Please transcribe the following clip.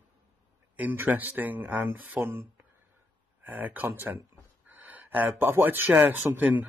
interesting and fun content. But I've wanted to share something